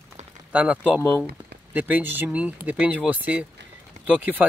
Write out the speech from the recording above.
Tá na tua mão. Depende de mim, depende de você. Tô aqui fazendo.